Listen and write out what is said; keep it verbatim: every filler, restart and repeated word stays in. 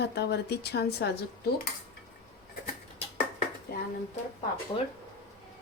हातावरती छान साजूक तूप, त्यानंतर पापड.